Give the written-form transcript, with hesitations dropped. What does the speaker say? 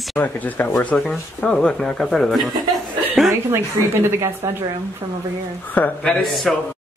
Look, it just got worse looking. Oh, look, now it got better looking. Now you can creep into the guest bedroom from over here. That is so.